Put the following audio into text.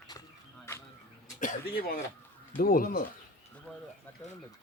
ഇതിങ്ങി പോന്നടാ. ഇത് പോകുന്നു.